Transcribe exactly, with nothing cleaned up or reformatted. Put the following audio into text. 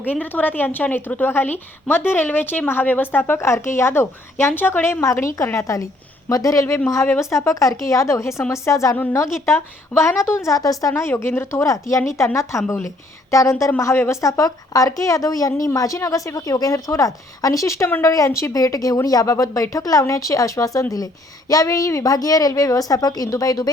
योगेंद्र थोरात यांच्या नेतृत्वाखाली मध्य रेल्वेचे महाव्यवस्थापक आर के यादव यांच्याकडे मागणी करण्यात आली. मध्य रेल्वे महाव्यवस्थापक आर के यादव हे समस्या जाणून न घेता वाहनातून जात असताना योगेंद्र थोरात यांनी त्यांना थांबवले. त्यानंतर महाव्यवस्थापक आर के यादव यांनी माजी नगरसेवक योगेंद्र थोरात आणि शिष्टमंडळ यांची भेट घेऊन याबाबत बैठक लावण्याचे आश्वासन दिले. यावेळी विभागीय रेल्वे व्यवस्थापक इंदुबाई दुबे.